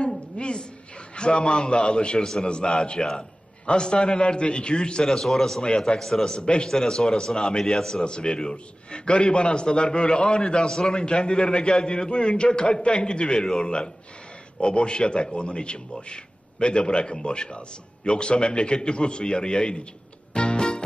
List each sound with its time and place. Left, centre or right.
0.4 s a sound: left
1.1 s a man's voice: left
2.1 s a man's voice: centre
2.4 s a man's voice: left
5.0 s a man's voice: centre
5.7 s a man's voice: left
5.9 s a man's voice: centre
6.3 s a man's voice: left
6.7 s a man's voice: centre
8.0 s a man's voice: left
11.1 s a man's voice: left
14.6 s a man's voice: left
20.3 s music: left